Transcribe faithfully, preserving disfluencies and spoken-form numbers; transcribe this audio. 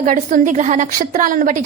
గడుస్తుంది. గ్రహ నక్షత్రాలను బట్టి.